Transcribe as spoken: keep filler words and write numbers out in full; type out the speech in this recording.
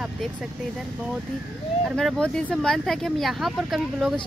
आप देख सकते हैं इधर बहुत ही, और मेरा बहुत दिन से मन था कि हम यहाँ पर कभी ब्लॉग।